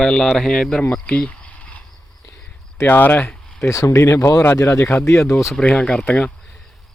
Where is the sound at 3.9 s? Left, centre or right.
Left.